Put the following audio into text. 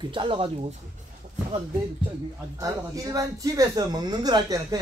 잘라가지고 사가지고 아주 잘라가지고. 일반 집에서 먹는 걸 할 때는 그냥.